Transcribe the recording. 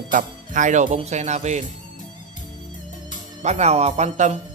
Cặp hai đầu bông sen AV này. Bác nào quan tâm.